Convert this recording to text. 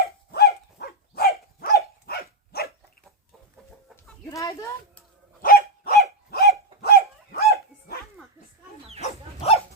Günaydın. Kıskanma, kıskanma, kıskanma.